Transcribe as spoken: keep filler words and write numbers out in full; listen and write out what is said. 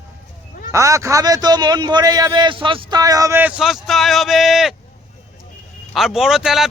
হ্যাঁ, খাবে তো মন ভরে যাবে, সস্তায় হবে, সস্তায় হবে। আর বড় তেলা।